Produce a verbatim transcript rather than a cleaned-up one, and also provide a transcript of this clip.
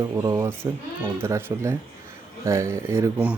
ওরাও আছে। ওদের আসলে এরকম।